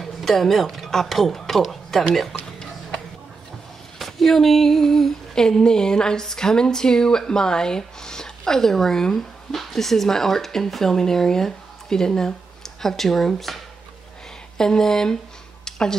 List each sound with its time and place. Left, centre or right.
0.0 s speech: centre
4.0 s female singing: centre
5.3 s speech: left
12.6 s speech: centre
14.6 s speech: centre
15.6 s a sound: centre